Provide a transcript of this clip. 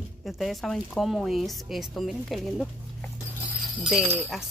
Ustedes saben cómo es esto. Miren qué lindo. De